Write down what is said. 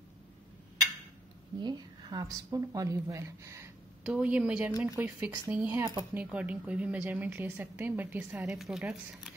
ये half spoon olive oil. तो ये मेजरमेंट कोई फिक्स नहीं है, आप अपने अकॉर्डिंग कोई भी मेजरमेंट ले सकते हैं, बट ये सारे प्रोडक्ट्स।